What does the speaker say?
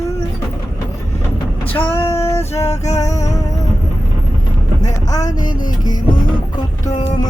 찾아가 내 아내 내게 묻고 또.